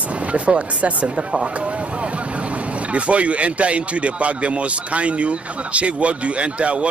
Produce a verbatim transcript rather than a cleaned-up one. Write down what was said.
Before accessing the park. Before you enter into the park, they must scan you, check what you enter, what.